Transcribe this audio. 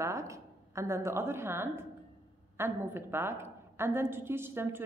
Back, and then the other hand, and move it back, and then to teach them to.